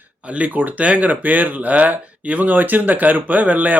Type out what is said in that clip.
அள்ளி கொடுத்தேங்கிற பேரில் இவங்க வச்சிருந்த கருப்பை வெள்ளையா.